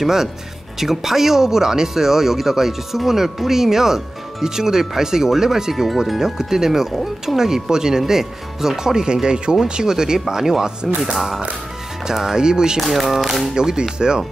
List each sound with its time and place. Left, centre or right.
0.0 s speech: centre
12.8 s speech: centre
13.6 s speech: centre